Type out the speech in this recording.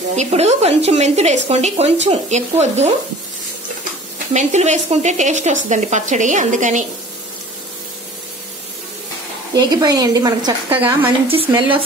ఇప్పుడు కొంచెం మెంతులు వేసుకోండి, కొంచెం ఎక్కువ వద్దు. మెంతులు వేసుకుంటే టేస్ట్ వస్తుందండి పచ్చడి, అందుకని. ఏగిపోయాయండి మనకు చక్కగా మంచి స్మెల్.